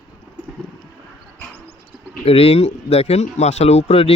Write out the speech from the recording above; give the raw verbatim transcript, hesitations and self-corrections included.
Ring দেখেন মাশাআল্লাহ, উপরে রিং।